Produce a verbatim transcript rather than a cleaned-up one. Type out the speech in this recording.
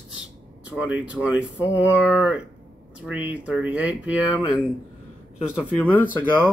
twenty twenty-four, three thirty-eight p m And just a few minutes ago,